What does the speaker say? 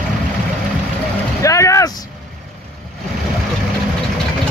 Kijk eens!